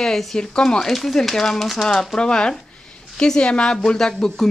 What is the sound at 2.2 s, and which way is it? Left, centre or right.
Speech, left.